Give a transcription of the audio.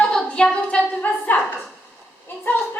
Oto diabeł chciał was zabić. Więc całą sprawę.